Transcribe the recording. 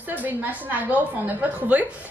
Ça, ben, une machine à gaufres, on n'a pas trouvé.